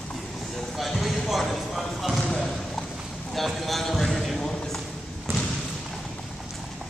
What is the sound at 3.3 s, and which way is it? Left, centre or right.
Clip-clop, centre.